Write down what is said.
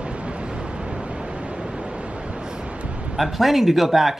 I'm planning to go back.